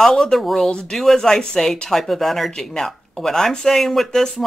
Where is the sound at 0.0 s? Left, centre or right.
Centre.